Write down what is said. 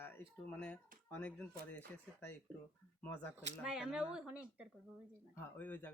একটু মানে অনেকদিন পরে এসেছি, তাই একটু মজা করলাম। ভাই, আমরা ওই অনেক ইফতার করবো ওই যে। হ্যাঁ, ওই জায়গা।